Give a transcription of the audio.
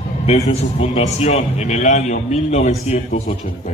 Desde su fundación en el año 1980.